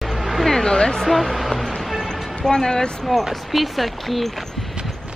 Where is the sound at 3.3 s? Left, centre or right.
Centre.